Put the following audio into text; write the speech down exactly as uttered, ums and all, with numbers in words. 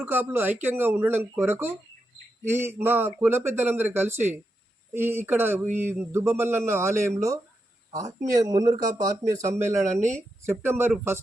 కాపులు ఐక్యంగా ఉండడం కొరకు ఈ మా కుల పెద్దలందరూ కలిసి ఈ ఇక్కడ ఈ దుబ్బమల్లన్న ఆలయంలో ఆత్మీయ మున్నూరు కాపు ఆత్మీయ సమ్మేళనాన్ని సెప్టెంబర్ ఫస్ట్.